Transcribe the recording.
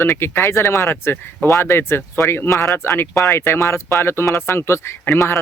नक्की काय झालं महाराजचं वादायचं, सॉरी महाराज आणि पळायचं आहे. महाराज पाहिलं तुम्हाला सांगतोच आणि महाराज.